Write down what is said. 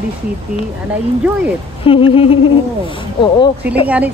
City and I enjoy it. Oo. Oo. Siling ani.